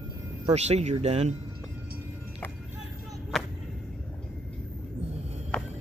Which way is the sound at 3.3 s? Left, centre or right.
Centre.